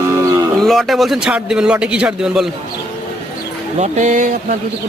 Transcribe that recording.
লটে বলছেন ছাড় দিবেন, লটে কি ছাড় দিবেন বলেন? লটে আপনার যদি কোনো